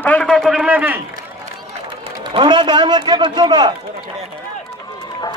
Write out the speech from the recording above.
को पकड़ने की पूरा ध्यान रखे बच्चों का।